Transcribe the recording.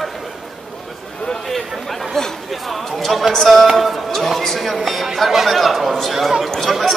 동천백상 정승현님 8번 매트 앞으로 와주세요. 동천백상.